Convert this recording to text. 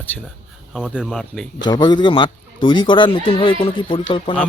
পারছি না, আমাদের মাঠ নেই। জলপাইগুড়িতে মাঠ তৈরি করার নতুনভাবে কোনো কি পরিকল্পনা?